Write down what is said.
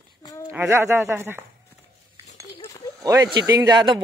आजा, आजा, आजा, आजा। ओए, चीटिंग जा तो।